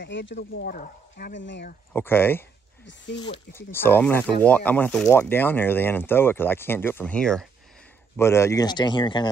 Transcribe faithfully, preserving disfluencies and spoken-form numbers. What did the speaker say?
The edge of the water out in there. Okay. Just see what if you can. So I'm gonna have to walk. I'm gonna have to walk down there then and throw it because I can't do it from here. But uh, you're gonna stand here and kind of.